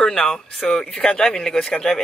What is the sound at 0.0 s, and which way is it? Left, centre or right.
Speech, left.